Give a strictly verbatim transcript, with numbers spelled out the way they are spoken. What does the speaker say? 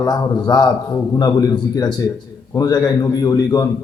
আল্লাহর জাত ও গুণাবলীর জিকির আছে, কোনো জায়গায় নবী অলিগণ।